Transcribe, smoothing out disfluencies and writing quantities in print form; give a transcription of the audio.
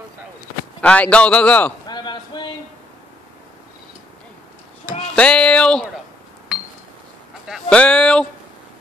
Alright, go, go, go. Swing. Fail. Fail.